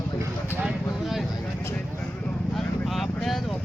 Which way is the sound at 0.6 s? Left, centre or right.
Centre.